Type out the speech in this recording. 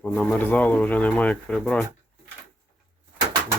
Понамерзало, вже немає як прибрати.